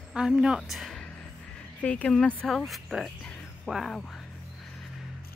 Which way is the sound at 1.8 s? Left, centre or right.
Centre.